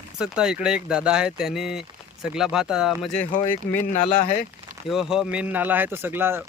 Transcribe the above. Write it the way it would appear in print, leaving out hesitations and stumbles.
शकता इकडे एक दादा आहे, त्यांनी सगळा भात म्हणजे हो एक मेन नाला आहे, हो मेन नाला आहे, तो सगळा.